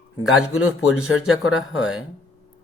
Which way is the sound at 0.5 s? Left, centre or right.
Left.